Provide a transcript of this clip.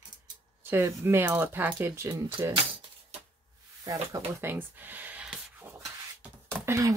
To mail a package and to grab a couple of things. And I